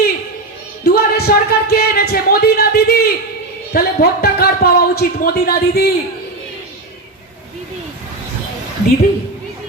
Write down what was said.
দুয়ারে সরকার কে এনেছে, মোদি না দিদি? তাহলে ভোটটা কার পাওয়া উচিত, মোদি না দিদি? দিদি।